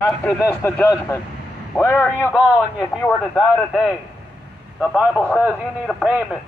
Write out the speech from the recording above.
After this, the judgment. Where are you going if you were to die today? The Bible says you need a payment.